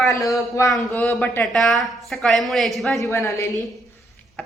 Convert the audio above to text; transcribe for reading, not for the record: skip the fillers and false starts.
पालक, वांग, बटाटा, सकाळी मुळ्याची भाजी बनवलेली.